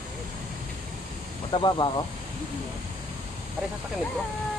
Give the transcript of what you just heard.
Mataba ba ako? Pare sasakyan bro.